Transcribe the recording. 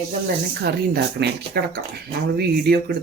വേഗം തന്നെ കറി ഉണ്ടാക്കണേ, എനിക്ക് കിടക്കാം. നമ്മൾ വീഡിയോ ഒക്കെ.